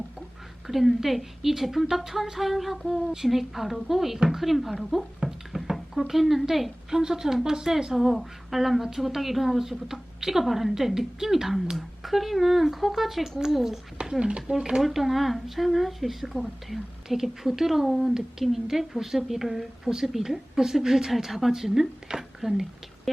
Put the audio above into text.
먹고 그랬는데 이 제품 딱 처음 사용하고 진액 바르고 이거 크림 바르고 그렇게 했는데 평소처럼 버스에서 알람 맞추고 딱 일어나가지고 딱 찍어 바르는데 느낌이 다른 거예요. 크림은 커가지고 올 겨울 동안 사용할 수 있을 것 같아요. 되게 부드러운 느낌인데 보습을 잘 잡아주는 그런 느낌.